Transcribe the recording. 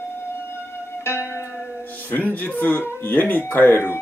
春日家に帰る。